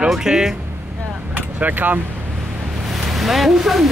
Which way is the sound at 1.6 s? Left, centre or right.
Right.